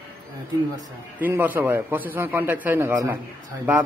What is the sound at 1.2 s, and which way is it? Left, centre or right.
A man's voice, centre.